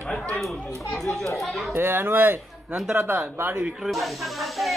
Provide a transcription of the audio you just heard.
ए अन्वय, नंतर आता बाडी विक्री.